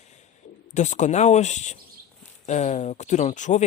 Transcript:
Doskonałość, którą człowiek